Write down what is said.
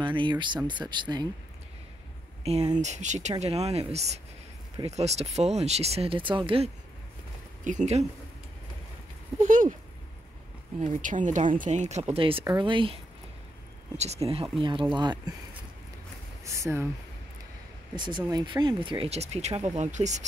Money or some such thing. And she turned it on. It was pretty close to full, and she said, it's all good. You can go. Woohoo! And I returned the darn thing a couple days early, which is going to help me out a lot. So this is Elaine Fran with your HSP Travel Vlog. Please